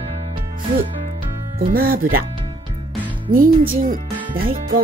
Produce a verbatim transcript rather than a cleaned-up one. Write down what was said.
麩、ごま油、人参、大根。